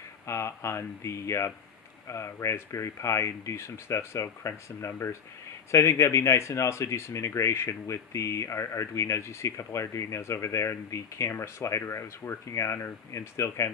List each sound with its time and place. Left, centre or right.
0.3 s speech: left